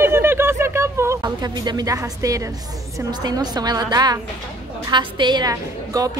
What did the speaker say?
O negócio acabou. Falo que a vida me dá rasteiras. Você não tem noção. Ela dá rasteira, golpe.